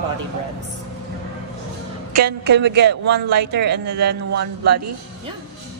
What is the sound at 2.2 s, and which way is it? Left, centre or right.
Speech, right.